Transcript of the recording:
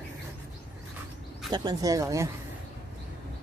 Chắc lên xe rồi nha.